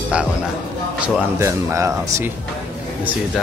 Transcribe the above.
Tao na. So and then see, you see.